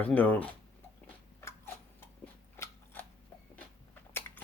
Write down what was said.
맛있네요.